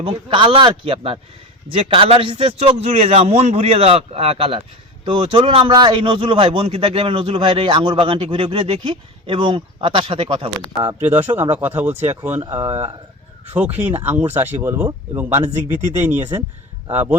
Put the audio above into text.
এবং কালার কি আপনার, যে কালার এসেছে চোখ জুড়িয়ে যাওয়া, মন ভরিয়ে যাওয়া কালার। তো চলুন আমরা এই নজরুল ভাই, বনখিদা গ্রামের নজরুল ভাইয়ের এই আঙুর বাগানটি ঘুরে ঘুরে দেখি এবং তার সাথে কথা বলি। প্রিয় দর্শক, আমরা কথা বলছি এখন শৌখিন আঙুর চাষি বলবো এবং বাণিজ্যিক ভিত্তিতেই নিয়েছেন।